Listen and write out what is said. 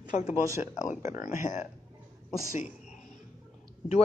Fuck the bullshit. I look better in a hat. Let's see. Do